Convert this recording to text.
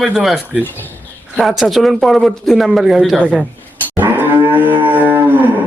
দেবো আজকে। আচ্ছা, চলুন পরবর্তী 2 নাম্বার গাড়িটা দেখাই।